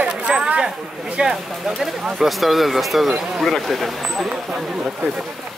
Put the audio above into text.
रस्त्यावर जाईल, रस्त्यावर जाईल. पुढे रक्त येते, रक्त येते.